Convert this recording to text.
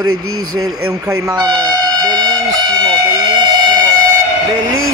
Diesel e un caimano bellissimo, bellissimo, bellissimo.